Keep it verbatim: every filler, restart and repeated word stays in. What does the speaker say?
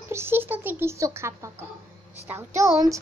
Precies dat ik die stok ga pakken. Stoute hond.